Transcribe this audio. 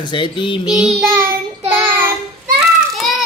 谁第一名？噔噔。